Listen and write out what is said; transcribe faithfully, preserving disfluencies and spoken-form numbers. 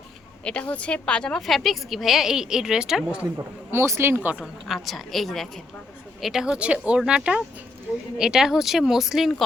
এটা হচ্ছে পাজামা। ফ্যাব্রিক্স কি ভাইয়া এই এই ড্রেসটার? Muslin cotton. Muslin cotton. আচ্ছা, এই যে দেখেন, এটা হচ্ছে ওড়নাটা, এটা হচ্ছে মসলিন।